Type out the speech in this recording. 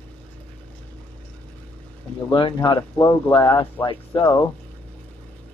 And you learn how to flow glass like so.